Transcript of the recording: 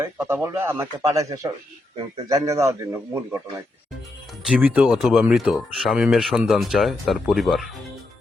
কথা বলবে, আমাকে পাঠাইছে জানিয়ে দেওয়ার জন্য মূল ঘটনা কি। জীবিত অথবা মৃত শামীমের সন্ধান চায় তার পরিবার।